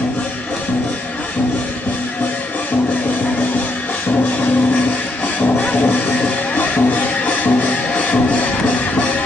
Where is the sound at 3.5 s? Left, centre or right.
Left.